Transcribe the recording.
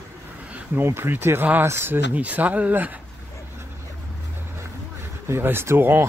N'ont plus terrasse ni salle. Les restaurants.